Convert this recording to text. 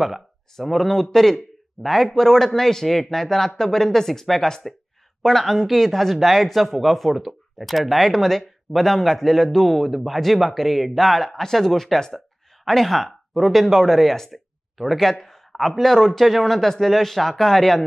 बघा, समोरनं उत्तर येईल, डाएट परवडत नाही शेट, नाहीतर आत्तापर्यंत सिक्स पॅक असते. पण अंकित हाच डाएटचा फुगा फोडतो. त्याच्या डाएटमध्ये बदाम घातलेलं दूध, भाजी भाकरी, डाळ अशाच गोष्टी असतात आणि हा प्रोटीन पावडरही असते. थोडक्यात आपल्या रोजच्या जेवणात असलेलं शाकाहारी अन्न.